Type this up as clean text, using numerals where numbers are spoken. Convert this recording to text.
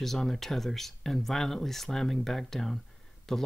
On their tethers and violently slamming back down, the